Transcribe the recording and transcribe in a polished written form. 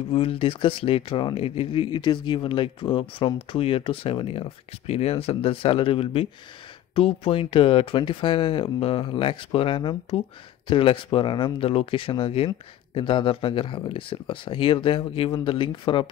We will discuss later on. It is given like from 2 year to 7 year of experience, and the salary will be 2.25 lakhs per annum to 3 lakhs per annum. The location again in Dadar Nagar Haveli, Silvassa. Here they have given the link for